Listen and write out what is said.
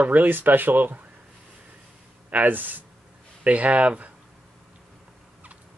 Really special as they have.